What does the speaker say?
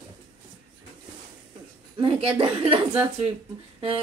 მე კიდევ რასაც.